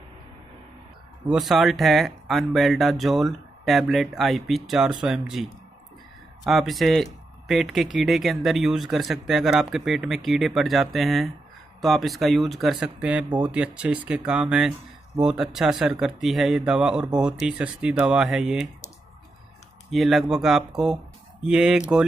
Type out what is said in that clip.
वो साल्ट है albendazole tablet IP 400 mg। आप इसे पेट के कीड़े के अंदर यूज़ कर सकते हैं। अगर आपके पेट में कीड़े पड़ जाते हैं तो आप इसका यूज कर सकते हैं। बहुत ही अच्छे इसके काम हैं, बहुत अच्छा असर करती है ये दवा और बहुत ही सस्ती दवा है ये। लगभग आपको ये एक गोली।